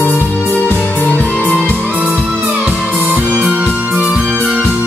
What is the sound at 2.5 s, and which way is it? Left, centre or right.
Music, centre.